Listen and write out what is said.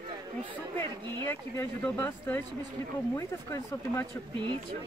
Um super guia que me ajudou bastante, me explicou muitas coisas sobre Machu Picchu.